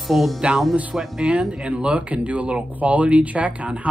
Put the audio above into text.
Fold down the sweatband and look and do a little quality check on how